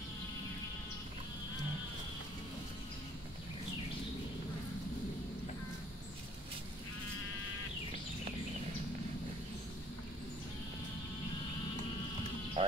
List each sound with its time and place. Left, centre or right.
12.6 s music: centre